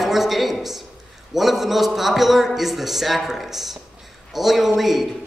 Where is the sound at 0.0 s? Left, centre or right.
Centre.